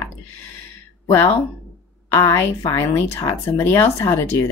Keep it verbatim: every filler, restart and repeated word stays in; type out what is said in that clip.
Well, I finally taught somebody else how to do